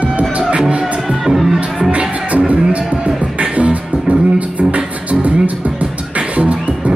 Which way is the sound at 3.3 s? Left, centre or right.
Right.